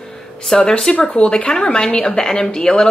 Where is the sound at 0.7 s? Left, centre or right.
Centre.